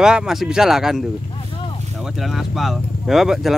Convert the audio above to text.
Masih bisa lah kan tuh. Jawa jalan aspal. Jawa jalan.